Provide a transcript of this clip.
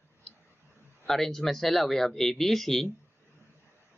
Arrangements nila, we have ABC.